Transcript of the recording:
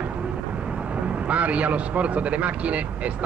Pari allo sforzo delle macchine è stato.